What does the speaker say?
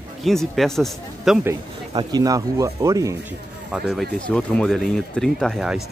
15 peças também, aqui na Rua Oriente. Ó, também vai ter esse outro modelinho, R$ 30.